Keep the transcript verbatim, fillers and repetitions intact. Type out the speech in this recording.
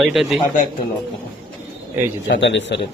এটা দিই। সাদা একটা নর। এই যে সাদা রেসারের।